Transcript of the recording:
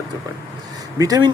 করে। ভিটামিন।